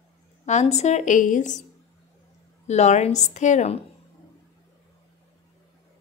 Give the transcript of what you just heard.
Answer is Laurent's theorem.